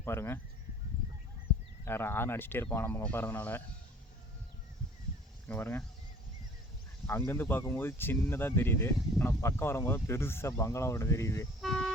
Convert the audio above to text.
பாருங்கள், யாரும் ஆர்ன் அடிச்சுட்டே இருப்பாங்க நம்ம உட்காரதுனால. இங்கே பாருங்கள், அங்கேருந்து பார்க்கும்போது சின்னதாக தெரியுது, ஆனால் பக்கம் வரும்போது பெருசாக பங்களாவோட தெரியுது.